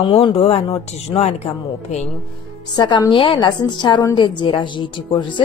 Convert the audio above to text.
Vamwewo ndo vanoti zvinowanika muupenyu. Saka munyaya yanhasi ndicharondedzera zviitiko zvese.